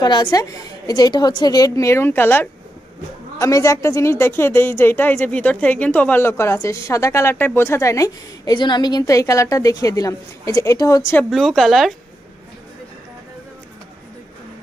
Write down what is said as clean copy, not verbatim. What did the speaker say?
করা আছে। এই যে এটা হচ্ছে red maroon colour. আমি যে একটা জিনিস দেখিয়ে দেই যে এটা এই যে ভিতর থেকে কিন্তু ওভারলক করা আছে, সাদা কালারটা বোঝা যায় নাই, এই জন্য আমি কিন্তু এই কালারটা দেখিয়ে দিলাম। এই যে এটা হচ্ছে ব্লু কালার।